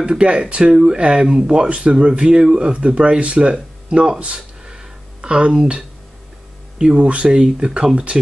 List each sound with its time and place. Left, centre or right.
0.0 s speech: right
4.6 s a sound: right
6.8 s speech: centre